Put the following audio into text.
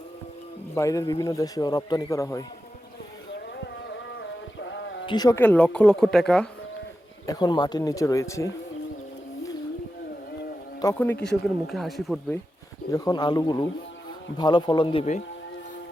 বাইরের বিভিন্ন দেশেও রপ্তানি করা হয়। কৃষকের লক্ষ লক্ষ টাকা এখন মাটির নিচে রয়েছে। তখনই কৃষকের মুখে হাসি ফুটবে যখন আলুগুলো ভালো ফলন দিবে।